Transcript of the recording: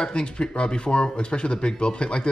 Things before, especially the big build plate like this.